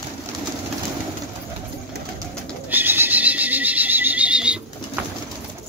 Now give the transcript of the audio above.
(no speech)